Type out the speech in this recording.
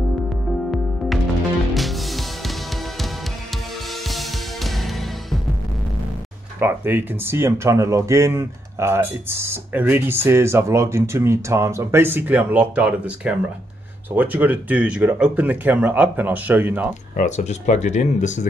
Right, there you can see I'm trying to log in. It's already says I've logged in too many times. I'm locked out of this camera. So what you got to do is you got to open the camera up, and I'll show you now. All right, so I've just plugged it in. This is the